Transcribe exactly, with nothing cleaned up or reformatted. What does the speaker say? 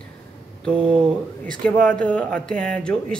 तो इसके बाद आते हैं जो इस।